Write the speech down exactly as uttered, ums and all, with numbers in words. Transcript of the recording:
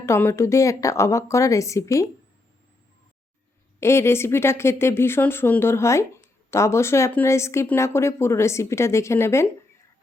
Tomato দিয়ে একটা অবাক করা রেসিপি। এই রেসিপিটা খেতে ভীষণ সুন্দর হয়, তো অবশ্যই আপনারা স্কিপ না করে পুরো রেসিপিটা দেখে নেবেন।